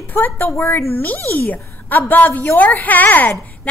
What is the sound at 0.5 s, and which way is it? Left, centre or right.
A woman's voice, left.